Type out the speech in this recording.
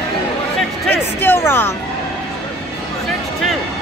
6-2. It's still wrong. 6-2.